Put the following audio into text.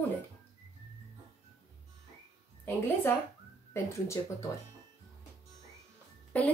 Puneri. Engleza pentru începători. Pe